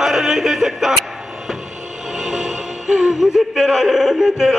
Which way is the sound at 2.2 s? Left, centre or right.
Centre.